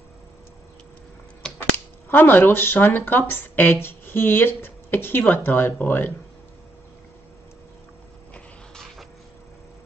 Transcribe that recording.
Hamarosan kapsz egy hírt egy hivatalból.